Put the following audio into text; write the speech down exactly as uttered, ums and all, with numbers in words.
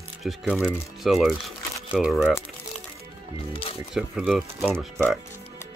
Just come in cellos, cello wrapped, mm, except for the bonus pack.